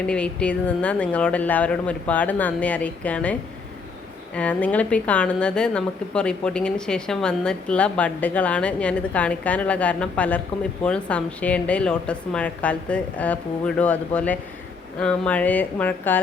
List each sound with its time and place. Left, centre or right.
0.0 s a woman's voice: centre
4.4 s a woman's voice: centre